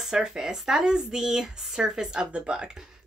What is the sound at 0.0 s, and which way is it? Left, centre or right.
Speech, centre.